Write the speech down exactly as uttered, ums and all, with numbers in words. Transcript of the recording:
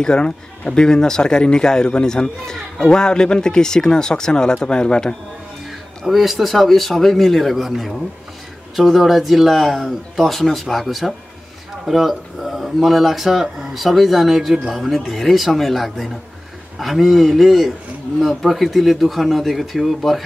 करण विभिन्न सरकारी निकायहरू पनि छन्, उहाँहरूले पनि त केही सिक्न सक्छन् होला तपाईँहरूबाट। अब यस्तो छ, अब यो सबै मिलेर गर्ने हो। चौधवटा जिल्ला तहसनहस भएको छ र मलाई लाग्छ सबैजना एकजुट भयो भने धेरै समय लाग्दैन। हामीले प्रकृतिले दुःख नदिएको थियो, बर्खा।